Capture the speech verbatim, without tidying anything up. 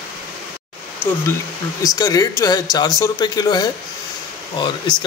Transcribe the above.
तो इसका रेट जो है चार सौ रुपये किलो है और इसका।